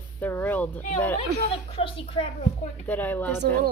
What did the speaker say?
Thrilled. Hey, that I draw the Krusty Krab real quick. That I allowed them.